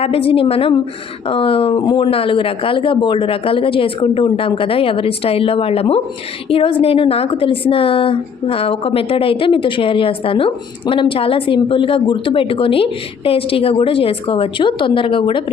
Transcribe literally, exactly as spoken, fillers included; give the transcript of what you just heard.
క్యాబేజీని మనం మూడు నాలుగు రకాలుగా, బోల్డ్ రకాలుగా చేసుకుంటూ ఉంటాం కదా, ఎవరి స్టైల్లో వాళ్ళము. ఈరోజు నేను నాకు తెలిసిన ఒక మెథడ్ అయితే మీతో షేర్ చేస్తాను. మనం చాలా సింపుల్గా గుర్తు పెట్టుకొని టేస్టీగా కూడా చేసుకోవచ్చు, తొందరగా కూడా.